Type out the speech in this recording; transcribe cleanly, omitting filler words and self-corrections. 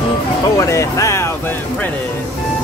40,000 credits.